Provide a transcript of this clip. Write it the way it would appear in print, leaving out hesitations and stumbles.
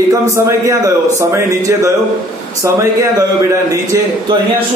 એકમ સમય ક્યાં ગયો? સમય નીચે ગયો. સમય ક્યાં ગયો બેટા? નીચે. તો અહીંયા શું?